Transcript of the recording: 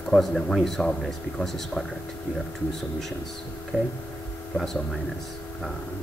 Of course, then when you solve this, because it's quadratic, you have two solutions, okay, plus or minus.